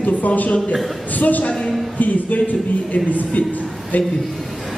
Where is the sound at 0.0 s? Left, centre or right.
Left.